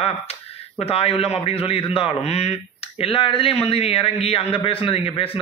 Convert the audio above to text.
இப்போ தாய் உள்ளம் அப்படின்னு சொல்லி இருந்தாலும் எல்லா இடத்துலையும் வந்து நீ இறங்கி அங்கே பேசுனது இங்கே பேசுனது.